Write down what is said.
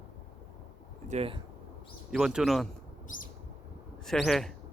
이제 이번 주는 새해.